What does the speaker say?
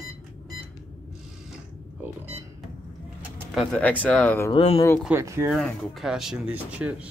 Hold on. About to exit out of the room real quick here and go cash in these chips.